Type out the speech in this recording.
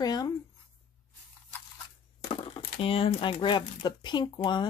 Trim. And I grabbed the pink one.